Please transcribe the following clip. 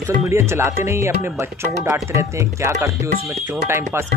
Social media चलाते नहीं, अपने बच्चों को डांटते रहते हैं, क्या करते हो इसमें, क्यों टाइम पास।